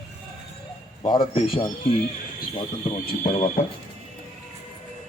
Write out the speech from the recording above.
భారతదేశానికి స్వాతంత్రం వచ్చిన తర్వాత.